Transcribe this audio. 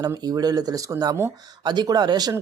మనం ఈ వీడియోలో తెలుసుకుందాము. అది కూడా రేషన్.